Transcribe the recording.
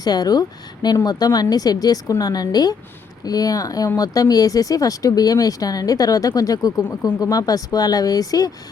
నేను మొత్తం అన్నీ సెట్ చేసుకున్నానండి. మొత్తం వేసేసి ఫస్ట్ బియ్యం వేసినానండి. తర్వాత కొంచెం కుంకుమ పసుపు అలా వేసి.